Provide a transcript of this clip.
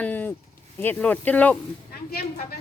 เห็ดโหลดจนล่ม นางเข้มเขาไป